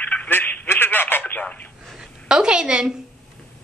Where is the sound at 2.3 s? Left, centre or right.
Centre.